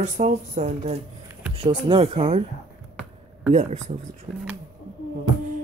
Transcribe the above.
Ourselves and then show us another card. We got ourselves a trail.